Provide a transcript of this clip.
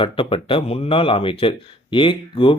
சாட்டப்பட்ட முன்னாள் அமைச்சர் ஏ.